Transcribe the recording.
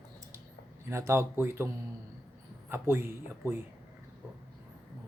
Tinatawag po itong apoy, apoy.